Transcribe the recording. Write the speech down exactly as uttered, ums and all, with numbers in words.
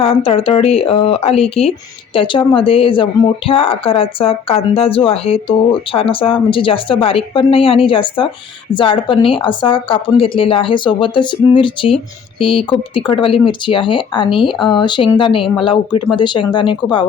छान तडतडी आली की त्याच्यामध्ये ज मोठ्या आकाराचा कांदा जो आहे तो छान असा, म्हणजे जास्त बारीक पण नाही आणि जास्त जाड पण नाही, असा कापून घेतलेला आहे. सोबतच मिरची, ही खूप तिखटवाली मिरची आहे आणि शेंगदाणे, मला उपीटमध्ये शेंगदाणे खूप आवडतात.